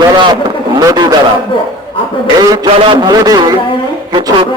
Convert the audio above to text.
জনাব মোদী দ্বারা। এই জনাব মোদী কিছু।